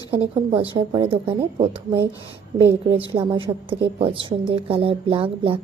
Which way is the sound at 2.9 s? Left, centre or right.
Right.